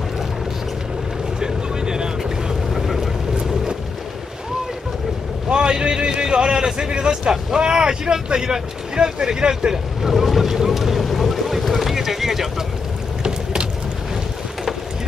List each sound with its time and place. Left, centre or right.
1.4 s vehicle: right
2.7 s vehicle: centre
5.5 s a sound: right
8.4 s speech: right
10.0 s speech: centre
10.7 s boat: centre
11.9 s a sound: centre
13.2 s vehicle: right